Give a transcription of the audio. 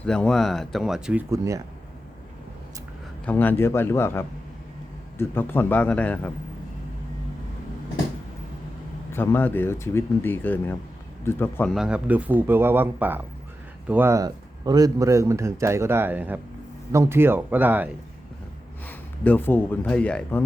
แสดงว่าจังหวะชีวิตคุณเนี่ย ทำงานเยอะไปหรือเปล่าครับ หยุดพักผ่อนบ้างก็ได้นะครับ ทำมากเดี๋ยวชีวิตมันดีเกินครับ หยุดพักผ่อนบ้างครับ The Fool แปลว่าว่างเปล่า แปลว่ารื่นเริงบันเทิงใจก็ได้นะครับท่องเที่ยวก็ได้ The Fool เป็นไพ่ใหญ่เพราะ